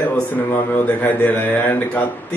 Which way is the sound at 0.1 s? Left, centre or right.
Centre.